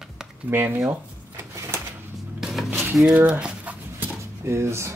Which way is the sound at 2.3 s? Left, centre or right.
Centre.